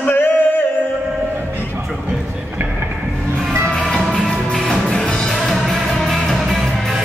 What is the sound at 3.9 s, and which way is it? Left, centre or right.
Music, centre.